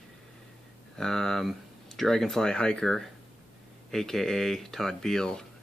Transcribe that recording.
Dragonfly Hiker, aka Todd Beal,